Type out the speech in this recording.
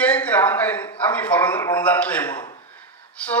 आमकां आमी फॉरेनर कोण जातले म्हणून. सो.